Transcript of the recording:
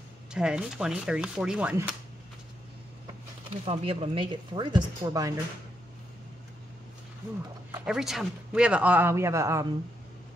10, 20, 30, 41. I wonder if I'll be able to make it through this poor binder. Ooh. Every time we have a